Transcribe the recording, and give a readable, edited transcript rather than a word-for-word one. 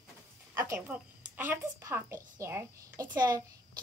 Okay, well, I have this poppet here. It's a